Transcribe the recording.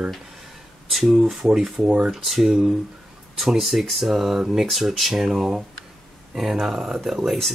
244 to 26 mixer channel, and the Alesis.